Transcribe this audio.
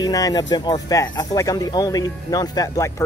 Of them are fat. I feel like I'm the only non-fat black person.